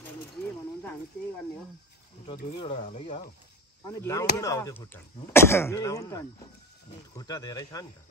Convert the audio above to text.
जे भन्नुहुन्छ हामी त्यही गर्ने हो। खुट्टा दुई दुईवटा हाल्यो कि हौ? अनि धेरै लाउनु न हौ त्यो खुट्टा। धेरै छ नि त अनि। खुट्टा धेरै छ नि त।